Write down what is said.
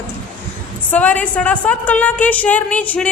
સવારે 7:30 કલાકે શહેરની ઝીણી.